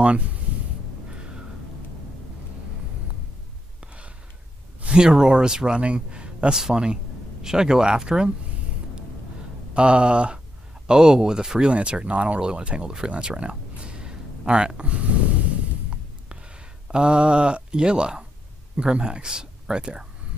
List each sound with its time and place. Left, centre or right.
3.8 s gasp: right
4.8 s speech: centre
9.8 s speech: centre
16.8 s speech: centre